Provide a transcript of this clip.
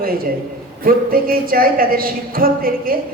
হয়ে যায়। প্রত্যেকেই চায় তাদের শিক্ষকদেরকে।